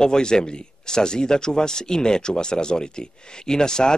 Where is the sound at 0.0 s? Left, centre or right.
Left.